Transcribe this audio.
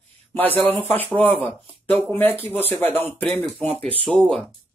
Mas ela não faz prova. Então, como é que você vai dar um prêmio para uma pessoa?